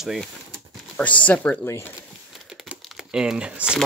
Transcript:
They are separately in small.